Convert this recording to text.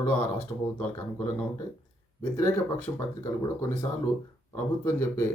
ఆ రాష్ట్ర ప్రభుత్వాలకు అనుకూలంగా ఉంటాయి. వ్యతిరేక పక్షం పత్రికలు కూడా కొన్నిసార్లు ప్రభుత్వం చెప్పే